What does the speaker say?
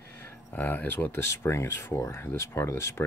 is what this spring is for, this part of the spring.